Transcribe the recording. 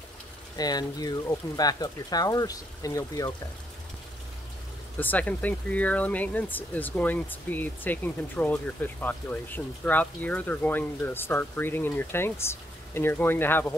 And you open back up your towers and you'll be okay. The second thing for your yearly maintenance is going to be taking control of your fish population. Throughout the year, they're going to start breeding in your tanks, and you're going to have a whole